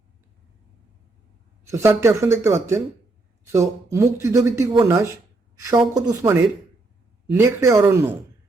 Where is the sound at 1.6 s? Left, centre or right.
Centre.